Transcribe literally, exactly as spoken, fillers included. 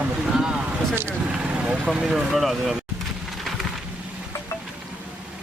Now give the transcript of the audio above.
మోకం మీద ఉన్నాడు అది.